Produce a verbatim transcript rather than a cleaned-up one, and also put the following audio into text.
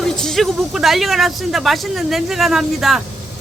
지지고 볶고 난리가 났습니다. 맛있는 냄새가 납니다.